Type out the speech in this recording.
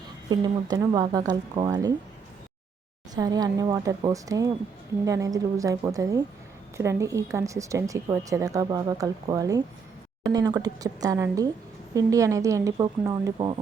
పిండి ముద్దను బాగా కలుపుకోవాలి. సరే, అన్ని వాటర్ పోస్తే పిండి అనేది లూజ్ అయిపోతుంది. చూడండి, ఈ కన్సిస్టెన్సీకి వచ్చేదాకా బాగా కలుపుకోవాలి. నేను ఒక టిప్ చెప్తానండి. పిండి అనేది ఎండిపోకుండా.